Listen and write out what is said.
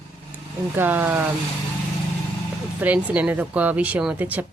ఇంకా ఫ్రెండ్స్, నేను ఒక విషయం అయితే.